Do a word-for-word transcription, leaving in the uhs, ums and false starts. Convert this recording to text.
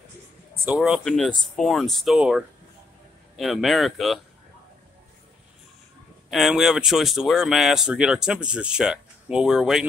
So we're up in this foreign store in America, and we have a choice to wear a mask or get our temperatures checked. Well, we were waiting.